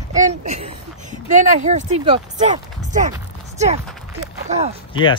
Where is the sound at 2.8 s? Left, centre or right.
Right.